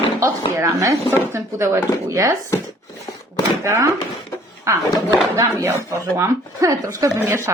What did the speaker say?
Otwieramy. Co w tym pudełeczku jest? Uwaga. A, do nogami ja otworzyłam. Troszkę wymieszałam.